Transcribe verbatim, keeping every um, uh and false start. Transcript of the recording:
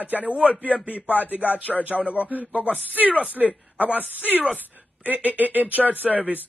And the whole P N P party got church. I wanna go, go, go seriously. I want serious in, in, in church service.